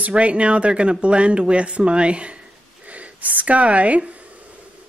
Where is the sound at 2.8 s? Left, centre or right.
Right.